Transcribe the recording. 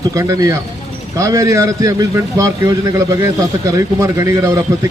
ಖಂಡನೀಯ. ಕಾವೇರಿ ಆರತಿ amusement park ಯೋಜನೆಗಳ ಬಗ್ಗೆ ಶಾಸಕ ರವಿಕುಮಾರ್ ಗಣಿಗರ್ ಅವರ.